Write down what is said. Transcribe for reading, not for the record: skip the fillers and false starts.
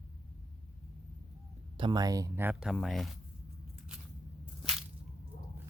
ทำไมนะครับทำไม